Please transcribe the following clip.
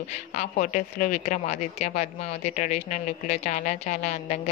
ఆ ఫొటోస్లో విక్రమాదిత్య పద్మావతి ట్రెడిషనల్ లుక్లో చాలా చాలా అందంగా.